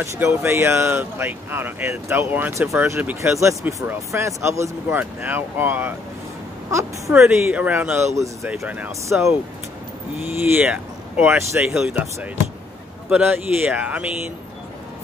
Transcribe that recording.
I should go with a, like, I don't know, an adult-oriented version, because let's be for real, fans of Lizzie McGuire now are pretty around Lizzie's age right now. So, yeah. Or I should say Hilary Duff's age. But, yeah, I mean,